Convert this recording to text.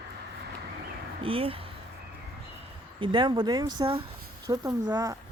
І йдемо подивимося, що там за.